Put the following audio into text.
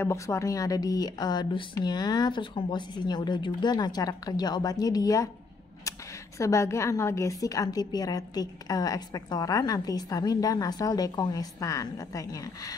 Box warning yang ada di dusnya, terus komposisinya udah juga. Nah, cara kerja obatnya dia sebagai analgesik, antipiretik, ekspektoran, antihistamin, dan nasal dekongestan katanya.